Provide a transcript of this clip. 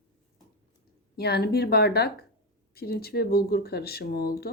Yani bir bardak pirinç ve bulgur karışımı oldu.